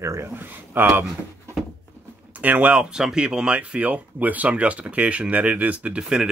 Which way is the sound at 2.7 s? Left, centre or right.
Centre.